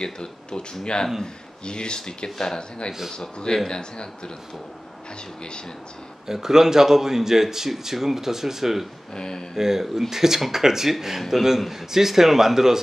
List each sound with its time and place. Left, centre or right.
0.0 s speech: left
3.6 s speech: left
6.2 s a man's voice: centre
9.1 s speech: left
9.6 s a man's voice: centre